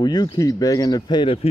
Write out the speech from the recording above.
You keep begging to pay the people.